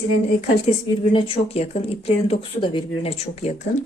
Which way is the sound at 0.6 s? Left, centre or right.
Left.